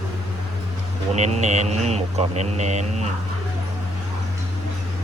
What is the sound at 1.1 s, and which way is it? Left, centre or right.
Speech, centre.